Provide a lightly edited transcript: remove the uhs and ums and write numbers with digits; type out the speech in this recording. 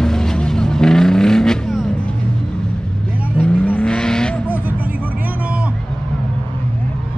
De la reactivación del Sudcaliforniano.